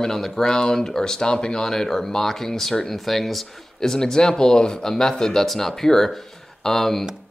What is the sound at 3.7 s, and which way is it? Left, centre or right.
Speech, centre.